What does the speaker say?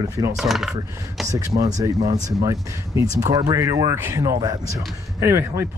If you don't start it for 6 months, 8 months, it might need some carburetor work and all that. And so anyway, let me pull.